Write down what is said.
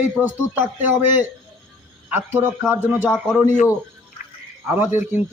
প্রস্তুত থাকতে হবে। আত্মরক্ষার জন্য যা করণীয় আমাদের কিন্তু।